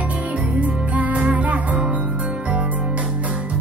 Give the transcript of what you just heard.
いるから。